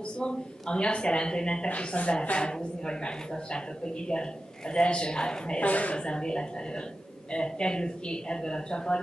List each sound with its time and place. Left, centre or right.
0.2 s a woman's voice: left
5.6 s speech: left
5.9 s a woman's voice: left